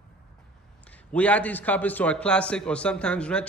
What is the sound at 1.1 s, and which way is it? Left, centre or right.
A man's voice, centre.